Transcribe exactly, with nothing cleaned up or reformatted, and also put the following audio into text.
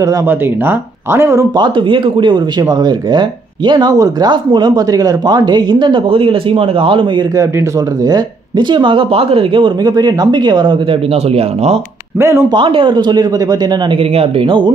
தான் பார்த்தீங்கன்னா அனைவரும் பார்த்து வியக்கக்கூடிய ஒரு விஷயமாகவே இருக்கு. ஏன்னா ஒரு கிராஃப் மூலம் பத்திரிகையாளர் பாண்டே இந்தந்த பகுதிகளில் சீமானுக்கு ஆளுமை இருக்கு அப்படின்ட்டு சொல்றது நிச்சயமாக பார்க்கறதுக்கே ஒரு மிகப்பெரிய நம்பிக்கை வர வைக்குது அப்படின்னு தான் சொல்லி ஆகணும். மேலும் பாண்டே அவர்கள் சொல்லியிருப்பதை பற்றி என்ன நினைக்கிறீங்க அப்படின்னா.